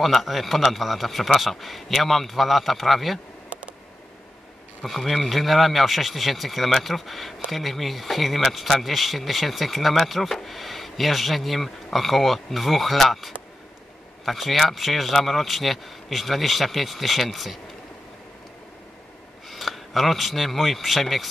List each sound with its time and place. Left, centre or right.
0.0 s speech: centre
4.8 s speech: centre
19.5 s speech: centre